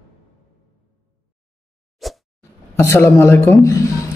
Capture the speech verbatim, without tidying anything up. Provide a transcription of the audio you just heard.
আসসালামু আলাইকুম।